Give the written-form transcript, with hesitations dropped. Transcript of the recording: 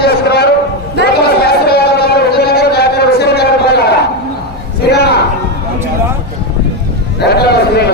చేస్తున్నారు. డాక్టర్ హుసేన్ గారు, శ్రీరామ.